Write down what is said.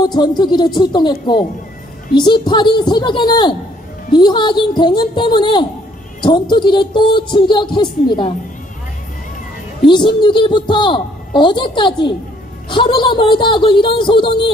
전투기를 출동했고 28일 새벽에는 미확인 굉음 때문에 전투기를 또 출격했습니다. 26일부터 어제까지 하루가 멀다 하고 이런 소동이.